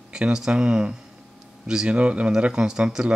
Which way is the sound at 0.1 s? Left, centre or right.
Centre.